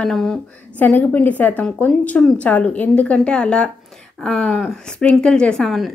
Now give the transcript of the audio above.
మనము శనగపిండి శాతం కొంచెం చాలు, ఎందుకంటే అలా స్ప్రింకిల్